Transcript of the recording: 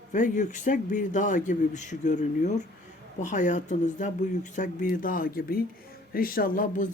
Ve yüksek bir dağ gibi bir şey görünüyor. Bu hayatınızda bu yüksek bir dağ gibi. İnşallah bu.